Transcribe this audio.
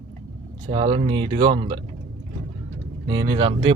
చాలా నీట్గా ఉంది. నేను ఇదంతా.